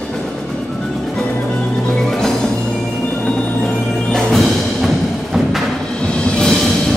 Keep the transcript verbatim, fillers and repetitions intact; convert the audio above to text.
(no speech)